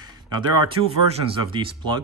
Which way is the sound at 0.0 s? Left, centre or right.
Centre.